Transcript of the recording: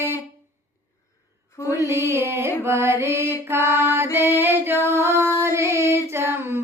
फुल्लिये बरखा दे जोर।